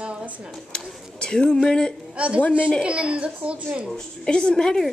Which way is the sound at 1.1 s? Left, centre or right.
Centre.